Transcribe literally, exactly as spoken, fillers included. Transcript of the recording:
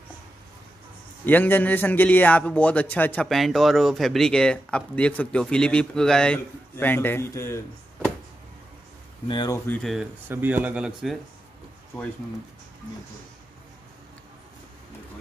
Young generation के लिए यहाँ पे बहुत अच्छा अच्छा पैंट और फैब्रिक है, आप देख सकते हो। फिलिपी का पैंट है, फीट है, नैरो फीट है, सभी अलग अलग से चॉइस में मिलते हैं। देखो।